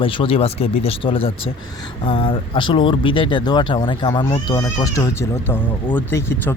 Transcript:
ভাই সজীব আজকে বিদেশ চলে যাচ্ছে। আর আসলে ওর বিদায়টা দেওয়াটা অনেক আমার মতো অনেক কষ্ট হয়েছিল। তো ও দেখি।